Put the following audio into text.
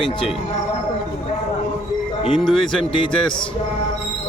Hinduism teaches.